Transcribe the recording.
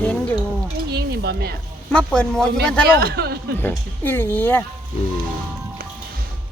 เห็นอยู่ อุ้งยิงนี่บ่แม่ มาเปิดหมวกอยู่กันทะลง อีหลี อืม